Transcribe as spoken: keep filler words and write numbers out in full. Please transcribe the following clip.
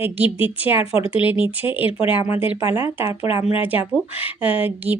Gift দিচ্ছে আর photo তুলে নিচ্ছে। এরপরে আমাদের পালা, তারপর আমরা যাব গিফট।